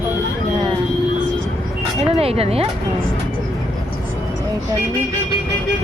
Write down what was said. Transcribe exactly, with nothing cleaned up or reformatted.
হ্যাঁ, এটা নেই, এটা নিয়ে, হ্যাঁ, এইটা নিয়ে।